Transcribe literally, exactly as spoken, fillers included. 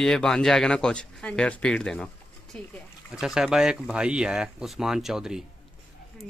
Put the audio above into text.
ये बन जाएगा ना कुछ, हाँ। फिर स्पीड देना। ठीक है। अच्छा साहबा, एक भाई है उस्मान चौधरी।